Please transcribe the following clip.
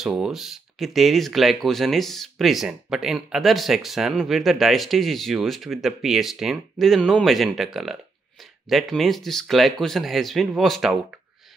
Shows that there is glycogen is present. But in other section where the diastase is used with the PH10, there is no magenta color. That means this glycogen has been washed out.